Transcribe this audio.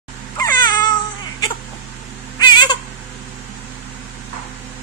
(no speech)